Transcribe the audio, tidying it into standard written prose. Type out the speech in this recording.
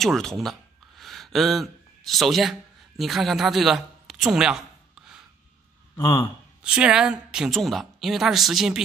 就是铜的。首先你看看它这个重量，虽然挺重的，因为它是实心。